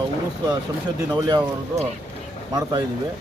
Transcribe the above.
ಉರುಸ್ ಶಂಶುದ್ದೀನ್ ಔಲಿಯಾ ಅವರದ್ದು ಮಾಡ್ತಾಯಿದ್ದೀವಿ.